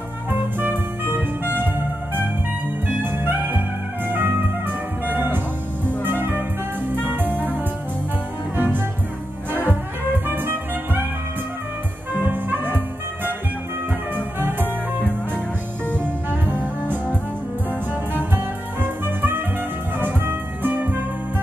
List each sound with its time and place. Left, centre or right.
0.3 s music: right
3.0 s music: right
9.5 s music: right
12.1 s music: right
16.0 s music: right
18.1 s music: right